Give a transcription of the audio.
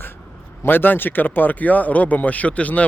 Майданчик Карпарк.ua робимо щотижневий.